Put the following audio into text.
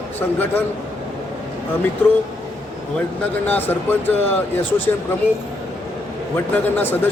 સંગઠન મિત્રો, વડનગરના સરપંચ એસોસિએશન પ્રમુખ, વડનગરના સદસ્ય.